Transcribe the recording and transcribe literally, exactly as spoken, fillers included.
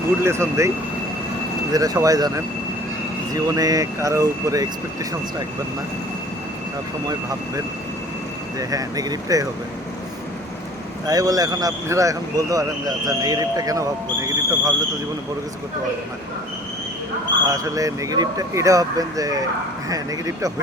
Good lesson দেই, যেটা সবাই জানেন, জীবনে কারো উপরে এক্সপেকটেশনস রাখবেন না। সব সময় ভাববেন যে হ্যাঁ, নেগেটিভটাই হবে। তাই বলে এখন আপনারা এখন বলতে পারেন যে আচ্ছা, নেগেটিভটা কেন ভাববো, নেগেটিভটা ভাবলে তো জীবনে বড় কিছু করতে পারবো না। আসলে নেগেটিভটা এটা ভাববেন যে হ্যাঁ, নেগেটিভটা।